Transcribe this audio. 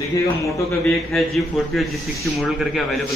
देखिएगा मोटो का भी एक है G40 और G60 model करके अवेलेबल।